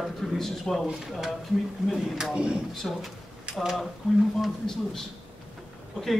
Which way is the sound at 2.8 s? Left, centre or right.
Centre.